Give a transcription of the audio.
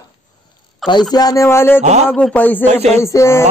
पैसे आने वाले तुम्हारे, पैसे पैसे।